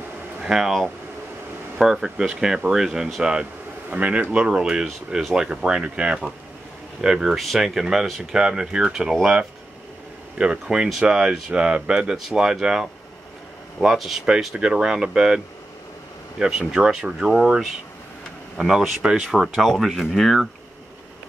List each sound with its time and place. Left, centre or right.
0.4 s speech: centre
1.8 s speech: centre